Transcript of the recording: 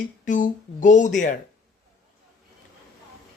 To go there.